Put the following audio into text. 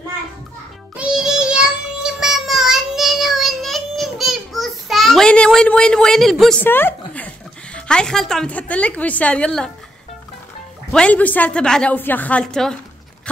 وين وين وين وين البوشار؟ هاي خالته عم تحط لك بوشار. يلا وين البوشار تبع رؤوف يا خالته؟